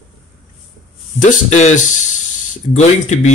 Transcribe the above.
This is going to be